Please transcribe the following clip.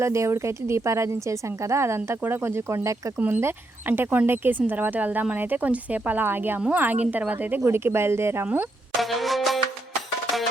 దేవుడికి అయితే దీపారాధన చేశాం కదా, అదంతా కూడా కొంచెం కొండెక్కక ముందే, అంటే కొండెక్కేసిన తర్వాత వెళ్దామని అయితే కొంచెం సేపు అలా ఆగాము. ఆగిన తర్వాత అయితే గుడికి బయలుదేరాము.